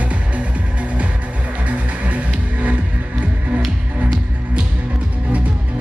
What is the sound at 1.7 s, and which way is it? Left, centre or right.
Music, right.